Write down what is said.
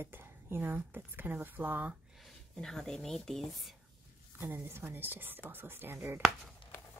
You know, that's kind of a flaw in how they made these. And then this one is just also standard.